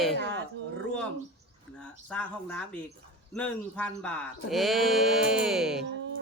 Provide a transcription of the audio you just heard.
ก็ร่วมนะสร้างห้องน้ำอีก 1,000 บาท เอ